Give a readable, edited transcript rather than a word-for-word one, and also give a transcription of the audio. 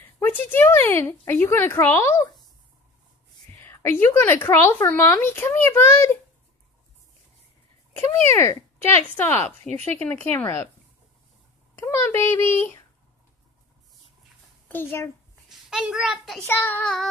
What you doing? Are you gonna crawl? Are you gonna crawl for mommy? Come here, bud. Come here. Jack, stop. You're shaking the camera up. Come on, baby. Teaser. Interrupt the show.